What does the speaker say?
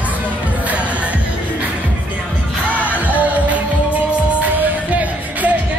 Und